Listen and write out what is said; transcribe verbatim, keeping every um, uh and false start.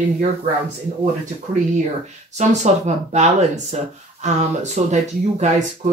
Your grounds in order to create some sort of a balance uh, um, so that you guys could.